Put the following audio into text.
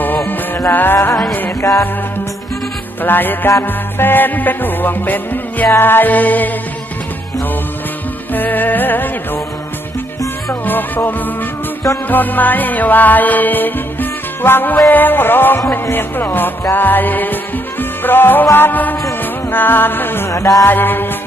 กมือลายกัน ไกลกันแสนเป็นห่วงเป็นใย หนุ่มเอ้ยหนุ่ม โศกสมจนทนไม่ไหว หวังเวงร้องเพลงปลอบใจ รอวันถึงงานเมื่อใด